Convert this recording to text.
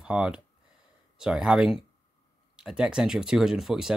Having a dex entry of 247.